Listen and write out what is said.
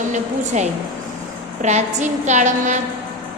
તમને પૂછાય, પ્રાચીન કાળમાં.